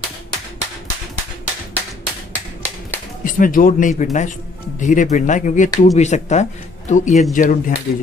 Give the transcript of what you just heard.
इसमें जोर नहीं पीटना है, धीरे पीटना है, क्योंकि ये टूट भी सकता है, तो ये जरूर ध्यान दीजिए।